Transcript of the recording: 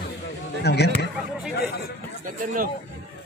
Namgen.